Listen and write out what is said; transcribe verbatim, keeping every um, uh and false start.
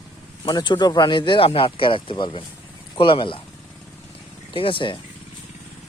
মানে ছোট প্রাণীদের আপনি আটকে রাখতে পারবেন খোলামেলা, ঠিক আছে।